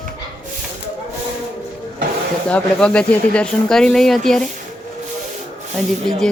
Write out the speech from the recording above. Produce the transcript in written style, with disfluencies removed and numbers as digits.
તો આપણે પગથિયેથી દર્શન કરી લઈએ અત્યારે. હજી બીજે.